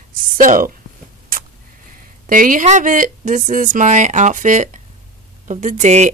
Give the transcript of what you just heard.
So there you have it. This is my outfit of the day.